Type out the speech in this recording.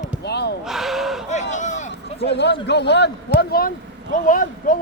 Wow. Go one, go one, one, one, go one, go.